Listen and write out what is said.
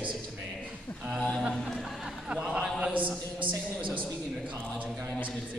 To me. While I was in St. Louis, I was speaking at a college, and a guy in his mid-50s.